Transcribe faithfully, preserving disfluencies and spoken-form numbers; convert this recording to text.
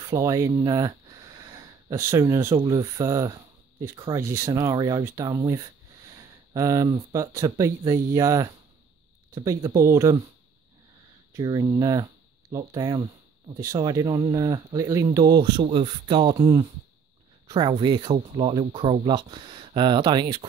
Flying uh, as soon as all of uh, this crazy scenario's done with. Um, but to beat the uh, to beat the boredom during uh, lockdown, I decided on uh, a little indoor sort of garden trail vehicle, like a little crawler. Uh, I don't think it's